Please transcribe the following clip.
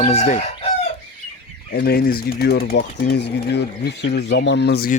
Değil. Emeğiniz gidiyor, vaktiniz gidiyor, bir sürü zamanınız gidiyor.